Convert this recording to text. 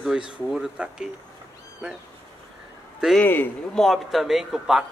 Dois furos, tá aqui, né? Tem o Mob também, que o Paco.